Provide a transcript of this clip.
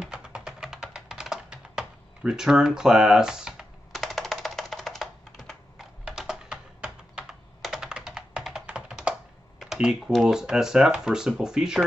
Return class equals SF for simple feature.